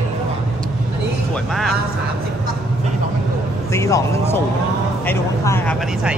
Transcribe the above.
สวยมาก C210 ให้ดูข้างๆครับ อันนี้ใส่